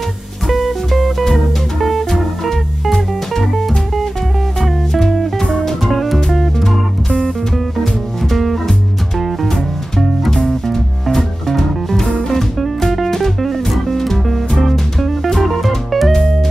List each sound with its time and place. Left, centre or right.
0.6 s music: centre
7.8 s music: centre
10.7 s music: centre
16.1 s music: centre